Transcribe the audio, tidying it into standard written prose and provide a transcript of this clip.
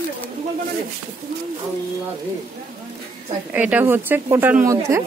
এটা হচ্ছে কোটার মধ্যে।